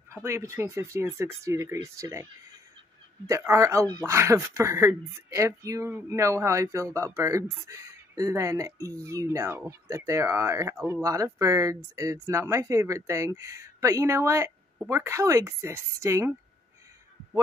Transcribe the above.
Probably between 50 and 60 degrees today. There are a lot of birds. If you know how I feel about birds, then you know that there are a lot of birds, and it's not my favorite thing. But you know what? We're coexisting.